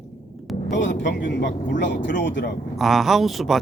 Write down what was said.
저기서 병균 막 올라 들어오더라고. 아, 하우스.